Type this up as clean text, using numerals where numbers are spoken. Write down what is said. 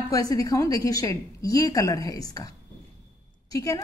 आपको ऐसे दिखाऊं, देखिए शेड, ये कलर है इसका, ठीक है ना।